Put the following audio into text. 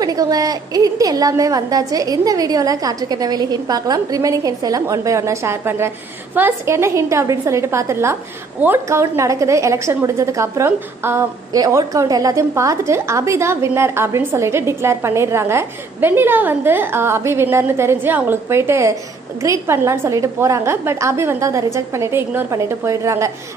பண்ணிக்கோங்க. ஹிண்ட் எல்லாமே வந்தாச்சு. இந்த வீடியோவில் காற்றுக்கென்ன வேலி ஹிண்ட் பார்க்கலாம். ரிமைனிங் ஹிண்ட்ஸ் எல்லாம் ஒன் பை ஒன்னாக ஷேர் பண்ணுறேன். ஃபர்ஸ்ட் என்ன ஹிண்ட் அப்படின்னு சொல்லிட்டு பார்த்துடலாம். ஓட் கவுண்ட் நடக்குது. எலெக்ஷன் முடிஞ்சதுக்கு அப்புறம் ஓட் கவுண்ட் எல்லாத்தையும் பார்த்துட்டு அபிதா வின்னர் அப்படின்னு சொல்லிட்டு டிக்ளேர் பண்ணிடுறாங்க. வெண்ணிலா வந்து அபி வின்னர்னு தெரிஞ்சு அவங்களுக்கு போயிட்டு க்ரீட் பண்ணலான்னு சொல்லிட்டு போறாங்க. பட் அபி வந்து அதை ரிஜெக்ட் பண்ணிட்டு இக்னோர் பண்ணிட்டு போயிடுறாங்க.